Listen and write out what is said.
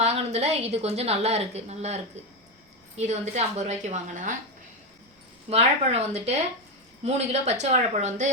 வாங்கினதில் இது கொஞ்சம் நல்லா இருக்குது. இது வந்துட்டு 50 ரூபாய்க்கு வாங்கினேன். வாழைப்பழம் வந்துட்டு 3 கிலோ பச்சை வாழைப்பழம் வந்து.